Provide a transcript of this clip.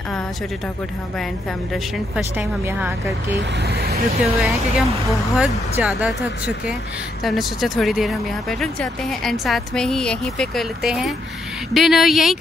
Chhote Thakur Dhaba and family restaurant. First time हम यहाँ आकर के रुके हुए हैं क्योंकि हम बहुत ज़्यादा थक चुके हैं, तो हमने सोचा थोड़ी देर हम यहाँ पर रुक जाते हैं एंड साथ में ही यहीं पे कर लेते हैं डिनर। यहीं।